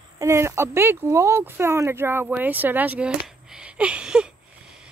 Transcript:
And then a big log fell in the driveway, so that's good.